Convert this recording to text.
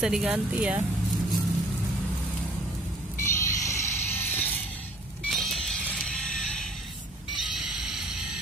Bisa diganti ya.